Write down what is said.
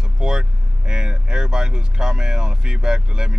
Support and everybody who's commenting on the feedback to let me